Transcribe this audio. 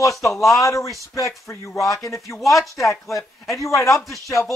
Lost a lot of respect for you, Rock. And if you watch that clip, and you're right, I'm disheveled.